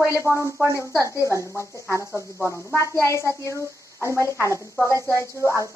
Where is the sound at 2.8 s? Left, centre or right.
Right.